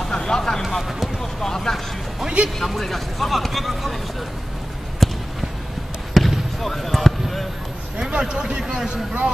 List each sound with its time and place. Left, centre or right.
0.0 s vehicle: centre
0.6 s speech: centre
1.4 s vehicle: centre
2.2 s music: right
2.6 s speech: centre
5.0 s basketball bounce: centre
8.0 s a man's voice: centre